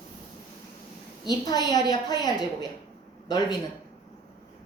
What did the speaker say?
2파이 r이야, 파이 r 제곱이야? 넓이는?